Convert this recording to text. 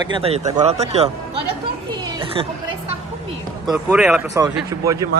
Aqui, né, Thalita? Agora ela tá aqui, ó. Agora eu tô aqui, hein? Comprei esse carro comigo. Procure ela, pessoal. Gente boa demais.